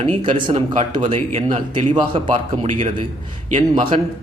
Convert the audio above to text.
தனி கரிசனம் காட்டுவதை என்னால் தெளிவாக பார்க்க முடிகிறது. என் மகன்.